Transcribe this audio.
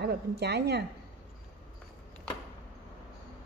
Và bên trái nha.